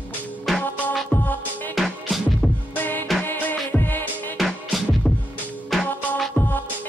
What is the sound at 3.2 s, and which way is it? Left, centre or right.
Music, left.